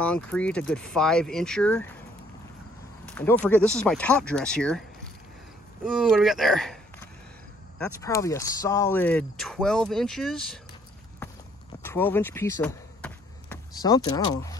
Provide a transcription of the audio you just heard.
Concrete, a good 5-incher. And don't forget, this is my top dress here. Ooh, what do we got there? That's probably a solid 12 inches. A 12-inch piece of something, I don't know.